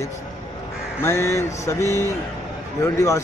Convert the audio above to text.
मैं सभी भिवंडी।